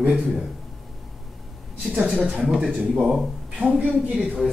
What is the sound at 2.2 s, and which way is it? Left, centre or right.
Speech, centre.